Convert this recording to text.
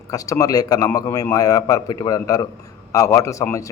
కస్టమర్ల యొక్క నమ్మకమే మా వ్యాపార పెట్టుబడి అంటారు ఆ హోటల్ సంబంధించిన.